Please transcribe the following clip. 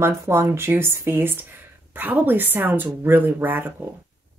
Month-long juice feast probably sounds really radical.